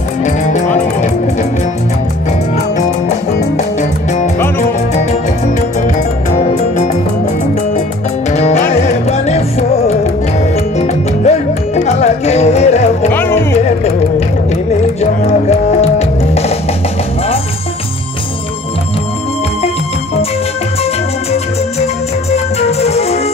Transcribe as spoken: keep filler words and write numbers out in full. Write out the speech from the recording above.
Bani fo. Ala k'i yɛrɛ mɔgɔ den don i ni jɔn ka kan.